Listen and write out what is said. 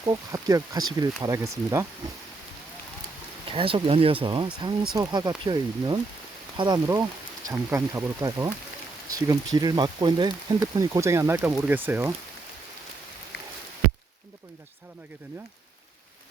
꼭 합격하시길 바라겠습니다. 계속 연이어서 상서화가 피어 있는 화단으로 잠깐 가볼까요? 지금 비를 맞고 있는데 핸드폰이 고장이 안 날까 모르겠어요. 핸드폰이 다시 살아나게 되면.